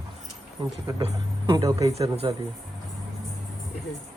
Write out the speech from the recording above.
त्यांच्याकडं डोकं विचारणं चालू आहे.